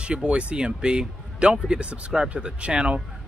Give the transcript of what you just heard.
It's your boy CMB. Don't forget to subscribe to the channel.